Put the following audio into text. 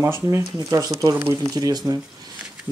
Домашними, мне кажется, тоже будет интересно.